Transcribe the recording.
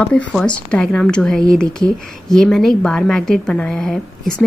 यहाँ पे first diagram जो है ये देखिए, ये मैंने एक बार मैग्नेट बनाया है। इसमें।